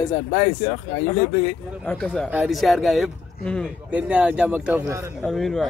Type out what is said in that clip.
Ndeysaan bàyyi waaw, ñu ngi lay bëggee. Ak sa. Waaw, di siyaar gaa yëpp. Leen ñaanal jàmm ak tawfeex. Amiin waay.